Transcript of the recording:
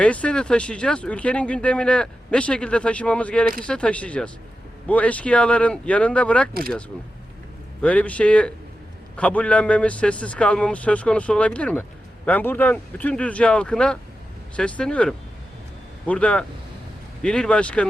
Meclise de taşıyacağız. Ülkenin gündemine ne şekilde taşımamız gerekirse taşıyacağız. Bu eşkıyaların yanında bırakmayacağız bunu. Böyle bir şeyi kabullenmemiz, sessiz kalmamız söz konusu olabilir mi? Ben buradan bütün Düzce halkına sesleniyorum. Burada bir il başkanı